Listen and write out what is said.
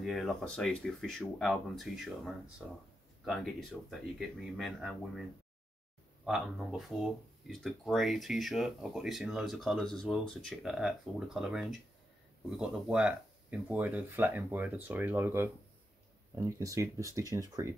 Yeah, like I say, it's the official album t-shirt, man. So go and get yourself that, you get me, men and women. Item number 4 is the grey t-shirt. I've got this in loads of colours as well, so check that out for all the colour range. But we've got the white embroidered, flat embroidered, sorry, logo. And you can see that the stitching is pretty